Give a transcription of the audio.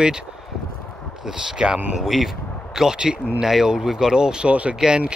The scam, we've got it nailed. We've got all sorts again.